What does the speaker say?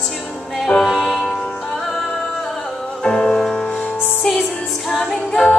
To the main. Oh, seasons come and go.